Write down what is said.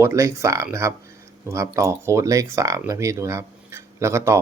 ดเลข3นะครับดูครับต่อโค้ดเลข3นะพี่ดูนะครับ แล้วก็ต่อ